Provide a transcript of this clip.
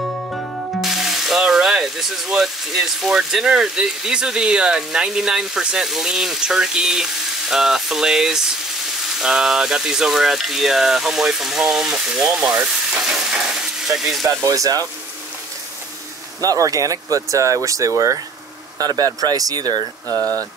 All right, this is what is for dinner. These are the 99% lean turkey fillets. I got these over at the Home Away From Home Walmart. Check these bad boys out. Not organic, but I wish they were. Not a bad price either.